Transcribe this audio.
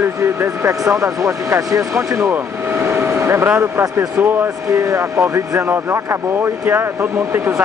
De desinfecção das ruas de Caxias continuam. Lembrando para as pessoas que a Covid-19 não acabou e que todo mundo tem que usar.